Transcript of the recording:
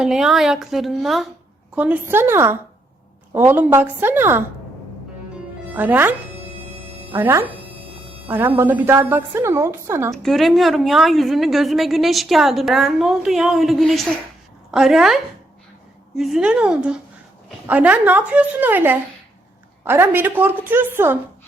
Öyle ya ayaklarına? Konuşsana. Oğlum baksana. Aren? Aren? Aren bana bir daha baksana, ne oldu sana? Göremiyorum ya yüzünü, gözüme güneş geldi. Aren ne oldu ya öyle güneşte? Aren? Yüzüne ne oldu? Aren ne yapıyorsun öyle? Aren beni korkutuyorsun.